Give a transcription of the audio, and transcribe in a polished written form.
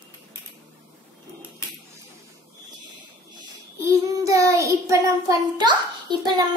இந்த இப்போ நம்ம பண்ணிட்டோம். இப்போ நம்ம